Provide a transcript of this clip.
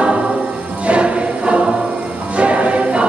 Jericho, Jericho.